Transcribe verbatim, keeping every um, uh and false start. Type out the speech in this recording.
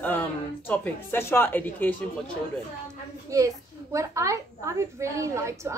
Um, topic, sexual education for children. Yes, what I, I would really like to.